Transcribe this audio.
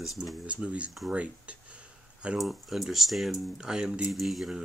This movie. This movie's great. I don't understand IMDb giving it